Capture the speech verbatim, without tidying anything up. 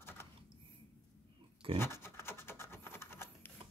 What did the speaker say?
Okay.